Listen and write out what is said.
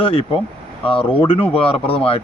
ഇപ്പം റോഡിനും ഉപകാരപ്രദമായിട്ട്.